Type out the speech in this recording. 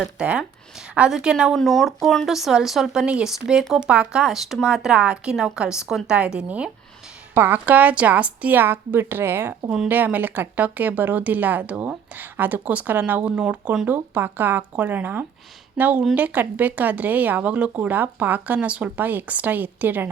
ಅದಕ್ಕೆ ನಾವು ನೋಡಿಕೊಂಡು ಸ್ವಲ್ಪ ಸ್ವಲ್ಪನೇ ಎಷ್ಟು ಬೇಕೋ ಪಾಕ ಅಷ್ಟು ಮಾತ್ರ ಹಾಕಿ ನಾವು ಕಲಿಸ್ಕೊತಾ ಇದ್ದೀನಿ. ಪಾಕ ಜಾಸ್ತಿ ಹಾಕ್ಬಿಟ್ರೆ ಉಂಡೆ ಆಮೇಲೆ ಕಟ್ಟೋಕ್ಕೆ ಬರೋದಿಲ್ಲ ಅದು. ಅದಕ್ಕೋಸ್ಕರ ನಾವು ನೋಡಿಕೊಂಡು ಪಾಕ ಹಾಕ್ಕೊಳ್ಳೋಣ. ನಾವು ಉಂಡೆ ಕಟ್ಟಬೇಕಾದ್ರೆ ಯಾವಾಗಲೂ ಕೂಡ ಪಾಕನ ಸ್ವಲ್ಪ ಎಕ್ಸ್ಟ್ರಾ ಎತ್ತಿಡೋಣ.